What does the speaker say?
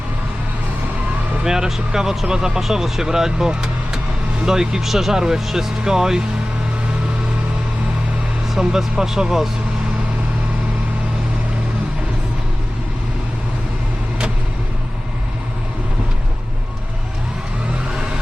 W miarę szybkawo trzeba za paszowóz się brać, bo dojki przeżarły wszystko i są bez paszowozu.